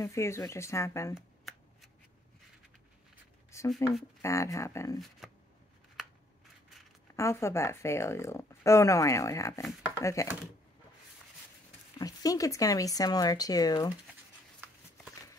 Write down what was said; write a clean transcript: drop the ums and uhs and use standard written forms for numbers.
Confused what just happened. Something bad happened. Alphabet failure. Oh no, I know what happened. Okay. I think it's going to be similar to